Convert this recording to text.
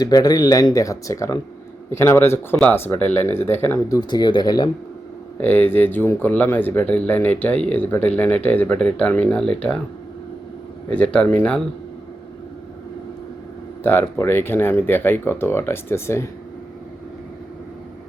ব্যাটারির লাইন দেখাচ্ছে, কারণ এখানে আবার এই যে খোলা আছে ব্যাটারির লাইন, এই যে দেখেন আমি দূর থেকেও দেখাইলাম, এই যে জুম করলাম, এই যে ব্যাটারির লাইন এটাই, এই যে ব্যাটারির লাইন এটা, এই যে ব্যাটারি টার্মিনাল এটা, এই যে টার্মিনাল। তারপরে এখানে আমি দেখাই কত ওয়াট আসতেছে।